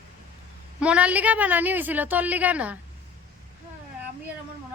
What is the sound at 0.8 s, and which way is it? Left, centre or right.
A woman's voice, centre.